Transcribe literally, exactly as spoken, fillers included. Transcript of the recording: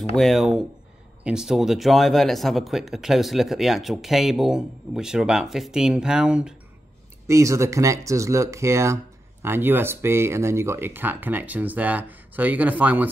Will install the driver. Let's have a quick, a closer look at the actual cable, which are about fifteen pounds. These are the connectors, look here, and U S B, and then you've got your cat connections there. So you're gonna find one.